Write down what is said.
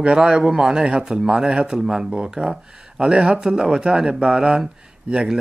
گەڕایە بۆ معنای هەتڵ، معنای هەتڵمان بۆکە. ئەڵێ هەتڵ ئەوەتانێ باران یەک.